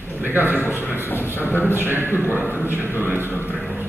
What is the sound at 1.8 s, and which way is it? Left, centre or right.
A man's voice, right.